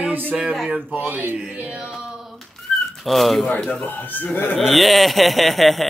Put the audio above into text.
Sammy, and Polly. You are the boss. Yeah!